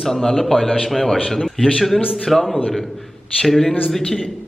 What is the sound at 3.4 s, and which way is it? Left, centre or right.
Speech, centre.